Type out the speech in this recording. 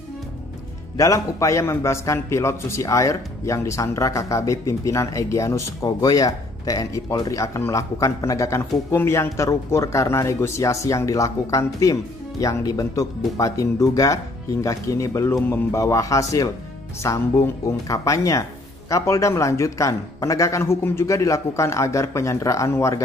Dalam upaya membebaskan pilot Susi Air yang disandra KKB pimpinan Egianus Kogoya, TNI Polri akan melakukan penegakan hukum yang terukur karena negosiasi yang dilakukan tim yang dibentuk Bupati Nduga hingga kini belum membawa hasil, sambung ungkapannya. Kapolda melanjutkan, penegakan hukum juga dilakukan agar penyanderaan warga